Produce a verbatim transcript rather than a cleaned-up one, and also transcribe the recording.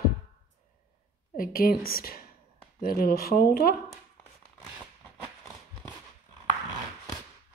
Against the little holder.